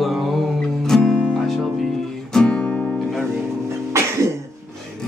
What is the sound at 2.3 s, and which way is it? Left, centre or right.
Music, centre.